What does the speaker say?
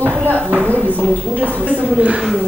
Вони візьмуть участь у.